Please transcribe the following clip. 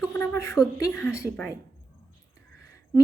তখন আমার সত্যিই হাসি পায়।